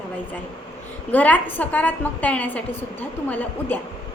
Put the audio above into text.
लावायचा आहे. घरात सकारात्मकता येण्यासाठी सुद्धा तुम्हाला उद्या.